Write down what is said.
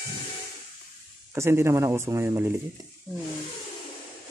Kasi hindi naman nauso ngayon maliliit.